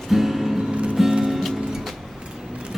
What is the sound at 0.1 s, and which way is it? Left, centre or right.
Music, centre.